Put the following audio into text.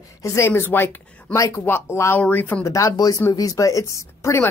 His name is Mike Lowrey from the Bad Boys movies, but it's pretty much